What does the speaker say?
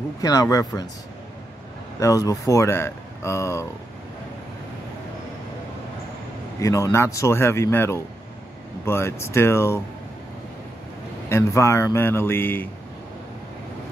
Who can I reference? That was before that. You know, not so heavy metal, but still environmentally.